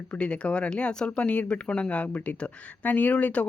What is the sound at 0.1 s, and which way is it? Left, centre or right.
Speech, centre.